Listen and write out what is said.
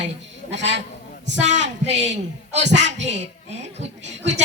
นะคะ สร้างเพลง สร้างเพจ เอ๊ะ ครู